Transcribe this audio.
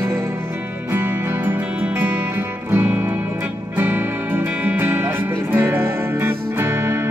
Las primeras.